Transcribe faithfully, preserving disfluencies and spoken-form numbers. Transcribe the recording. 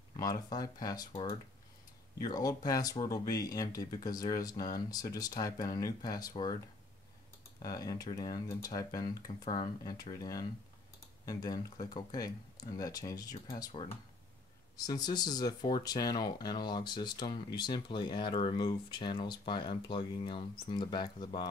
Modify password. Your old password will be empty because there is none, so just type in a new password, uh, enter it in, then type in confirm, enter it in, and then click OK, and that changes your password. Since this is a four channel analog system, you simply add or remove channels by unplugging them from the back of the box.